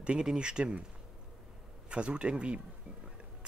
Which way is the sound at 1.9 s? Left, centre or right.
Right.